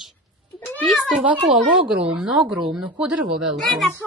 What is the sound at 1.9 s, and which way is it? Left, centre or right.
Speech, centre.